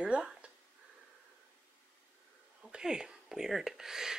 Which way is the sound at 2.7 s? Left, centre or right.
Centre.